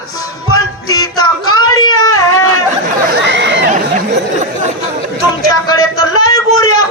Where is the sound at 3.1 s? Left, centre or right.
Right.